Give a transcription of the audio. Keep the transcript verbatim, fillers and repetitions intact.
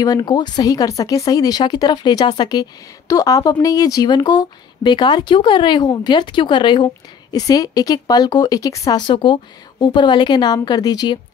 जीवन को सही कर सके, सही दिशा की तरफ ले जा सके। तो आप अपने ये जीवन को बेकार क्यों कर रहे हो, व्यर्थ क्यों कर रहे हो? इसे एक एक पल को, एक एक सांसों को ऊपर वाले के नाम कर दीजिए।